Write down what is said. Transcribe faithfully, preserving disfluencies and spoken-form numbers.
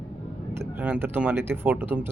त्याच्यानंतर तुम्हाला इथे फोटो तुमचा.